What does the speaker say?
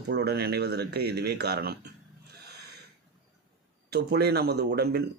தொப்புளுடன் இணைவதற்கு இதுவே காரணம். தொப்புளே நமது உடம்பின்